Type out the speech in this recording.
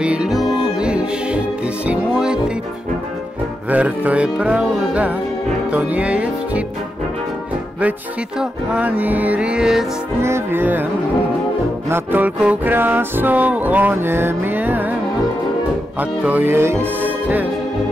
Ľúbiš, ty si môj typ, ver, to je pravda, to nie je vtip. Veď ti to ani riecť neviem, nad toľkou krásou onemiem. A to je iste.